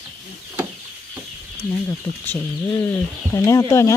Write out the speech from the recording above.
Nó gặp được chế cái này tôi nhá.